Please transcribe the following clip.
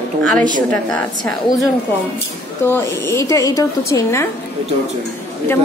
250 টাকা। আচ্ছা, ওজন কম। তো এটাও তো চেইন না? এটাও চেইন। এটা।